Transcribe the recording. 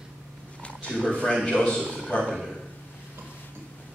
to her friend Joseph the carpenter.